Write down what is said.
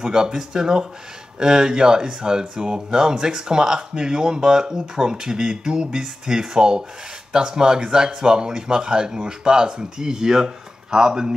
Gehabt, wisst ihr noch? Ja, ist halt so. Na, und 6,8 Millionen bei UPROM TV, du bist TV. Das mal gesagt zu haben und ich mache halt nur Spaß. Und die hier haben